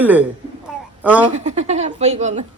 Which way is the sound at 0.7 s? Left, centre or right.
Centre.